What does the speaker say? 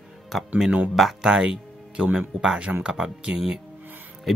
k ap mennen yon batay ke ou menm ou pa janm kapab genyen.